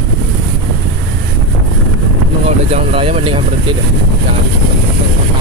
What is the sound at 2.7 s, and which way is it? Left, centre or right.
Vehicle, right.